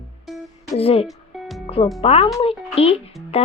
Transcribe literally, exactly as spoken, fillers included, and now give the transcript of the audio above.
З клопами і.